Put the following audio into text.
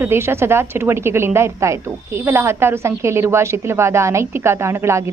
ಪ್ರದೇಶ ಸದಾ ಚಟುವಟಿಕೆಗಳಿಂದ ಇರ್ತಾ ಇತ್ತು. ಕೇವಲ ಹತ್ತಾರು ಸಂಖ್ಯೆಯಲ್ಲಿರುವ ಶಿಥಿಲವಾದ ಅನೈತಿಕ ತಾಣಗಳಾಗಿದ್ದು.